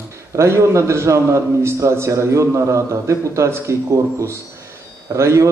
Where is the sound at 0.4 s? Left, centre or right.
Right.